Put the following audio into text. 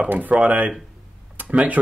Up on Friday. Make sure